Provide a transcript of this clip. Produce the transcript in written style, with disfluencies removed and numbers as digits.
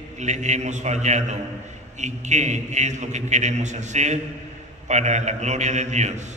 Le hemos fallado y qué es lo que queremos hacer para la gloria de Dios.